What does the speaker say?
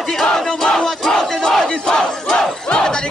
Adianta, meu mano, aqui você não pode só. Mano, você tá ligado?